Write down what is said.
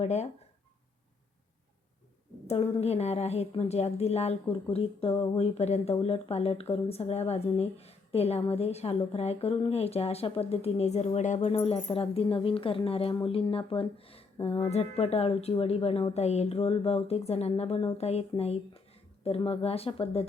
वड्या तळून घेणार आहेत. म्हणजे अगदी लाल कुरकुरीत होईपर्यंत उलटपालट करून सगळ्या बाजूने तेलामध्ये शालो फ्राय करून घ्यायच्या. अशा पद्धतीने जर वड्या बनवल्या तर अगदी नवीन करणाऱ्या मुलींना पण झटपट आळूची वडी बनवता येईल. रोल बहुतेक जणांना बनवता येत नाहीत, तर मग अशा पद्धतीने.